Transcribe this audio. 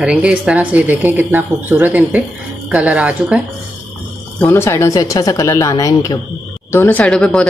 करेंगे इस तरह से। ये देखें कितना खूबसूरत इन पे कलर आ चुका है। दोनों साइडों से अच्छा सा कलर लाना है इनके ऊपर। दोनों साइडों पे बहुत।